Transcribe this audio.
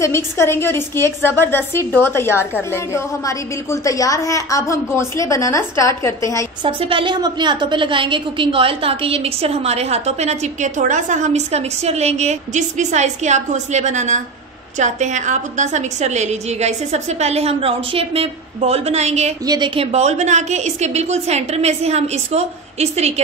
Mix करेंगे और इसकी एक ज़बरदस्त सी डो तैयार कर लेंगे। डो हमारी बिल्कुल तैयार है। अब हम घोंसले बनाना स्टार्ट करते हैं। सबसे पहले हम अपने हाथों पे लगाएंगे कुकिंग ऑयल ताकि ये मिक्सचर हमारे हाथों पे ना चिपके। थोड़ा सा हम इसका मिक्सचर लेंगे, जिस भी साइज के आप घोंसले बनाना चाहते हैं आप उतना सा मिक्सचर ले लीजिएगा। इसे सबसे पहले हम राउंड शेप में बाउल बनाएंगे। ये देखें, बाउल बना के इसके बिल्कुल सेंटर में से हम इसको इस तरीके